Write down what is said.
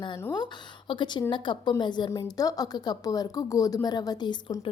ఒక చిన్న కప్పు మెజర్మెంట్తో ఒక కప్పు వరకు గోధుమ రవ్వ తీసుకుంటున్నాను.